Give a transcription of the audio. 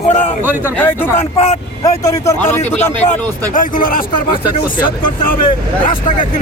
এই দোকানপাট, এই তরি তরকারির দোকানপাট, এইগুলো রাস্তার পাশ থেকে উচ্ছেদ করতে হবে। রাস্তাকে।